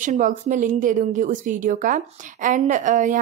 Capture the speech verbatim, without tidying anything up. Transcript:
Box में link दे दूँगी उस वीडियो का। एंड यहाँ।